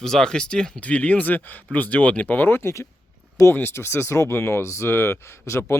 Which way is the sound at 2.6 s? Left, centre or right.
Left.